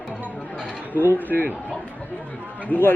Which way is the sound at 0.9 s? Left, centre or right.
Right.